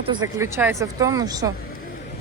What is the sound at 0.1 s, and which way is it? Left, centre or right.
A woman's voice, centre.